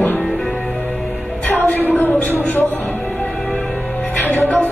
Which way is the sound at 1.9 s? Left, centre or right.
Left.